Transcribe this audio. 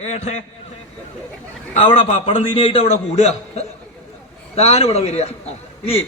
ഏട്ടെ അവിടെ പപ്പടം തീനിയായിട്ട് അവിടെ കൂടുക, താനിവിടെ വരിക. ഇനി.